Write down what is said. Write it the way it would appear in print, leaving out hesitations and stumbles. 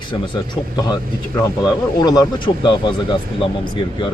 Mesela çok daha dik rampalar var. Oralarda çok daha fazla gaz kullanmamız gerekiyor.